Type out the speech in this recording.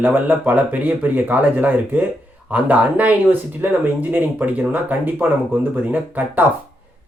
லெவலில் பல பெரிய பெரிய காலேஜெல்லாம் இருக்குது. அந்த அண்ணா யூனிவர்சிட்டியில் நம்ம இன்ஜினியரிங் படிக்கணும்னா கண்டிப்பாக நமக்கு வந்து பார்த்திங்கன்னா கட் ஆஃப்.